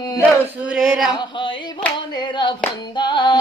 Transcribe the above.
देउ सुरेर। है भनेर भन्दा।